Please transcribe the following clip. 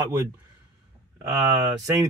Would say